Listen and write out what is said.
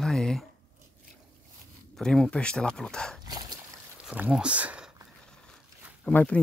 E primul pește la plută. Frumos. Că mai prind.